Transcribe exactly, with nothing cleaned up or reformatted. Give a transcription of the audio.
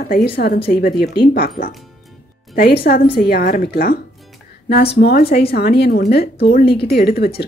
தயிர் சாதம் செய்வது எப்படின்னு பார்க்கலாம். தயிர் சாதம் செய்ய ஆரம்பிக்கலாம். நான் small size onion ஒன்று தோல் நீக்கிட்டு எடுத்து வச்சுருக்கேன்.